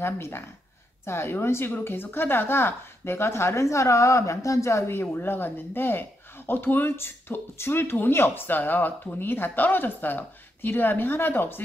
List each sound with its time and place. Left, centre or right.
0.0 s a woman's voice: left